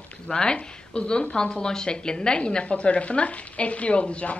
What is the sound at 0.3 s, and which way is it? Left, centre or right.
A woman's voice, centre.